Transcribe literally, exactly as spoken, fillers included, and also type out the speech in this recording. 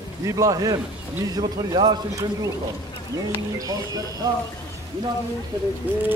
І благим, і животворящим Твоїм Духом, нині і повсякчас, і на віки віків.